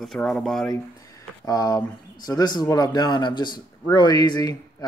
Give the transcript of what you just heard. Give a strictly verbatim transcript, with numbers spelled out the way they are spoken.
The throttle body. Um, so this is what I've done. I've just really easy.